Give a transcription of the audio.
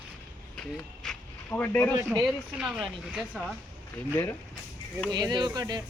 ఒక dare. Dare ఇస్తున్నాం రా నీకు, చేస్తావా? ఏం డేరు? ఏదో ఒక డేర్.